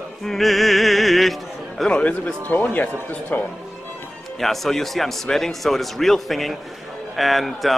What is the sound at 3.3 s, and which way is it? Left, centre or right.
Speech, left.